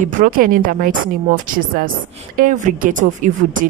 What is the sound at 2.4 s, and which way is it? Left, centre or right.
Speech, right.